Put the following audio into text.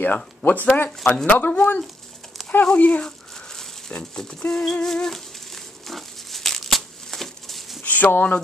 Yeah. What's that? Another one? Hell yeah. Dun, dun, dun, dun. Shaun of